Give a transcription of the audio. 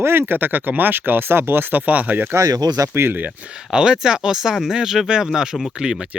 Маленька така комашка, оса бластофага, яка його запилює. Але ця оса не живе в нашому кліматі.